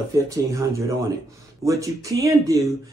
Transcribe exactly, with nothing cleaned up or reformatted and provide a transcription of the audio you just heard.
fifteen hundred on it. What you can do